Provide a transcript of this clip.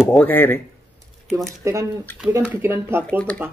Kok kae re? Ya maksudnya kan kuwi kan bikinan bakul tuh, Pak.